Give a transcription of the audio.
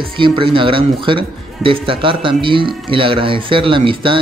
Siempre hay una gran mujer. Destacar también el agradecer la amistad.